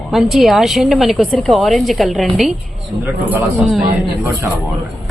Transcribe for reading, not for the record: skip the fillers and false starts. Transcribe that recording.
మంచి ash and మనకి వచ్చరికి ఆరెంజ్ కలర్ అండి. ఇందులో టూ కలర్స్ వస్తాయి. ఇది కూడా చాలా బాగుంటుంది.